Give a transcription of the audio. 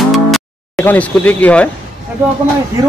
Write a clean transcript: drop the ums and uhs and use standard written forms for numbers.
এইখন স্কুটি কি হয়? এইটো আপোনাৰ হিৰো।